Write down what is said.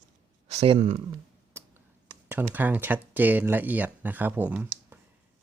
เส้น ค่อนข้างชัดเจนละเอียดนะครับผม